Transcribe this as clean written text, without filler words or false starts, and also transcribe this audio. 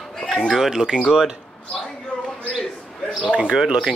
Looking good, looking good. Looking good, looking.